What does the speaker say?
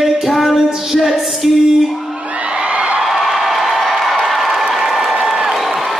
Khaled's Jet Ski.